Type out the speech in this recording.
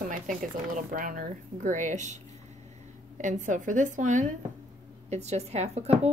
I think is a little browner, grayish. And so for this one, it's just half a cup of